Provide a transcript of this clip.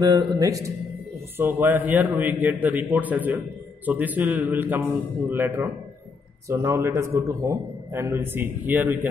The next, so here we get the reports as well. So this will come later on. So now let us go to home and we'll see. Here we can